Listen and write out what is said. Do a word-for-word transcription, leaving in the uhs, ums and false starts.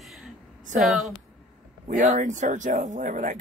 So, So, we are in search of whatever that